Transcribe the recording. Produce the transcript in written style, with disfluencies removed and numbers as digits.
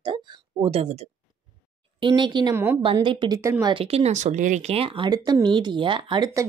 உதவுது. இன்றைக்கி நம்ம பந்தை பிடித்தல் மாதிரிக்கு நான் சொல்லியிருக்கேன். அடுத்த மீதியை அடுத்த.